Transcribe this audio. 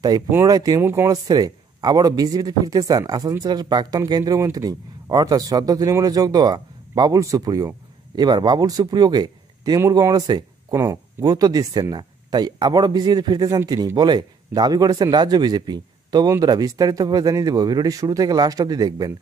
তাই পুনরায় তৃণমূল কংগ্রেস ছেড়ে আবারও বিজেপিতে ফিরতে চান আসানসোলের প্রাক্তন কেন্দ্রীয় মন্ত্রী অর্থাৎ সদ্য তৃণমূলে যোগ দেওয়া বাবুল সুপ্রিয়। এবার বাবুল সুপ্রিয়কে তৃণমূল কংগ্রেসে কোনো গুরুত্ব দিচ্ছেন না, তাই আবারও বিজেপিতে ফিরতে চান তিনি বলে দাবি করেছেন রাজ্য বিজেপি। তো বন্ধুরা, বিস্তারিতভাবে জানিয়ে দেবো, ভিডিওটি শুরু থেকে লাস্ট অবধি দেখবেন।